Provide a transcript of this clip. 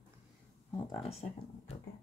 Hold on a second. Let me go get.